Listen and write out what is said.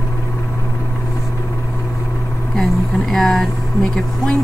Again, you can add, make it pointy.